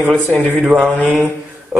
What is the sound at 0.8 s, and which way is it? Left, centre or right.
Mantra, centre.